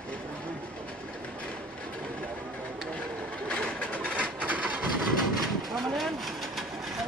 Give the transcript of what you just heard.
Tama na yan.